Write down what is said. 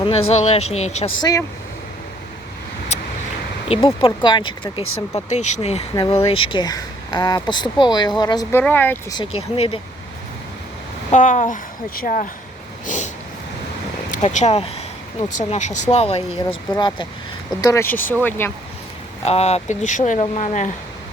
В незалежні часи. І був парканчик такий симпатичний, невеличкий. Поступово його розбирають, і всякі гниди. Хоча, ну, це наша слава її розбирати. От, до речі, сьогодні підійшли до мене.